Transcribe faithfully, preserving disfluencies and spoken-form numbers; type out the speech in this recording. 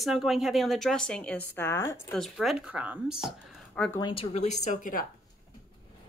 I'm going heavy on the dressing is that those breadcrumbs are going to really soak it up.